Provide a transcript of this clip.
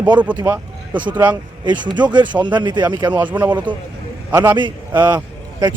বড় প্রতিমা, তো সুতরাং এই সুযোগের সন্ধান নিতে আমি কেন আসবো না বলো তো? আর আমি তাই।